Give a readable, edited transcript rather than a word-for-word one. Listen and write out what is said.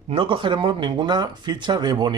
No cogeremos ninguna ficha de